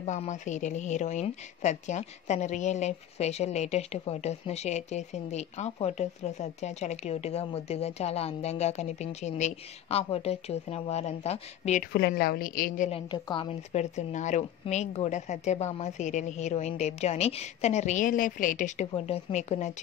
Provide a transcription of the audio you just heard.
భామ serial heroine సత్య తన real life special latest ఫొటోస్ను share చేసింది. ఆ ఫొటోస్లో సత్య చాలా క్యూట్గా, ముద్దుగా, చాలా అందంగా కనిపించింది. ఆ ఫొటోస్ చూసిన వారంతా beautiful and lovely Angel అంటూ కామెంట్స్ పెడుతున్నారు. మీకు కూడా సత్యభామ సీరియల్ హీరోయిన్ డెబ్జాని తన real life latest photos మీకు నచ్చి.